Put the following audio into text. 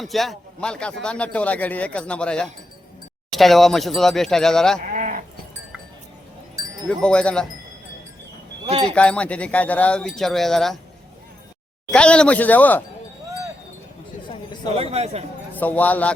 आमच्या मालका सुद्धा नटवला गडी, एकच नंबर आहे. बेस्ट आहे बाबा, म्हशी सुद्धा बेस्ट आहे. जरा बघूया त्यांना किती काय म्हणते ते, काय जरा विचारूया जरा. काय झालं म्हशी हो? 1.25 लाख.